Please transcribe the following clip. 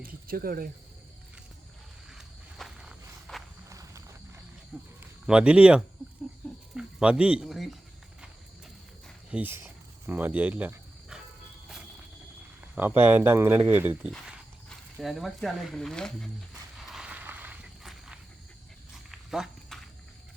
കിച്ചൊക്കെ അവിടെ. മതിലിയാ, മതി. ഈശ്, മതിയായില്ല. ആ പാന്റ് അങ്ങനെ കേട്ടിരുത്തി. വാ.